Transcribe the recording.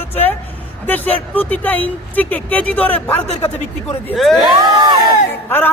দেশের প্রতিটা ইঞ্চিকে কেজি দরে ভারতের কাছে বিক্রি করে দিয়েছে। আর।